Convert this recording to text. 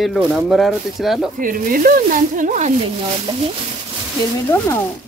ፌርሜሎን አመራረጥ እችላለሁ። ፌርሜሎ እናንተ ነው አንደኛ ወላሂ ፌርሜሎም አዎ።